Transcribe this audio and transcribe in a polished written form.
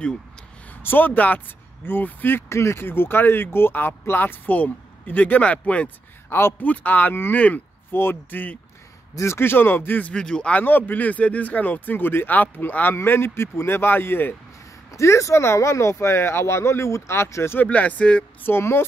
So that you fit click, you go carry you go her platform. You dey get my point? I'll put her name for the description of this video. I no believe say this kind of thing go dey happen and many people never hear. This one na one of our Nollywood actress wey be like say some months.